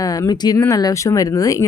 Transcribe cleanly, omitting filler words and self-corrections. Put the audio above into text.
മെറ്റീരിയലിന് നല്ല വശവും വരുന്നത്.